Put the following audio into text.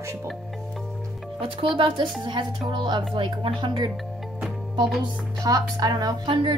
What's cool about this is it has a total of like 100 bubbles, pops, I don't know, 100